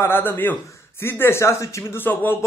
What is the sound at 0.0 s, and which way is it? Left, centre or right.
A man's voice, left.